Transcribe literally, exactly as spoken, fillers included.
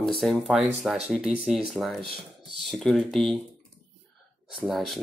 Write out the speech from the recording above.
The same file slash etc slash security slash.